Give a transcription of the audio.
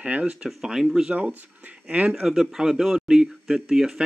has to find results, and of the probability that the